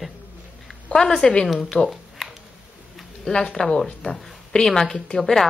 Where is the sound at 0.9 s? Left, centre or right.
Centre.